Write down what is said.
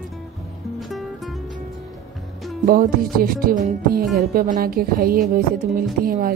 बहुत ही टेस्टी बनती हैं, घर पे बना के खाइए। वैसे तो मिलती हैं।